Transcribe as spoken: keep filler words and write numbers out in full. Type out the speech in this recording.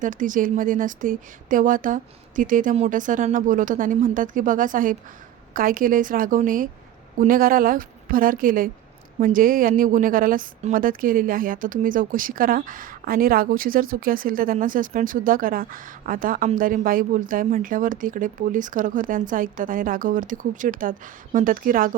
तर ती जेलमध्ये नसते. तेव्हा आता तिथे त्या मोठ्या सरांना बोलवतात आणि म्हणतात की बघा साहेब, काय केलं आहे राघवने, गुन्हेगाराला फरार केलं आहे, म्हणजे यांनी गुन्हेगाराला मदत केलेली आहे. आता तुम्ही चौकशी करा आणि राघवची जर चुकी असेल तर त्यांना सस्पेंडसुद्धा करा. आता आमदारीबाई बोलताय म्हटल्यावरती इकडे पोलीस खरोखर त्यांचं ऐकतात आणि राघववरती खूप चिडतात. म्हणतात की राघव.